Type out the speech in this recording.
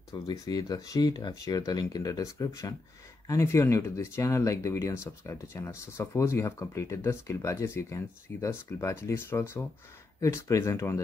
So this is the sheet. I've shared the link in the description. And if you are new to this channel, like the video and subscribe to the channel. So suppose you have completed the skill badges, you can see the skill badge list also. It's present on the